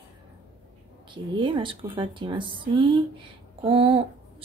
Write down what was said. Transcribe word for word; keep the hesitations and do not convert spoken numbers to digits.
Aqui, mais curvadinho assim, com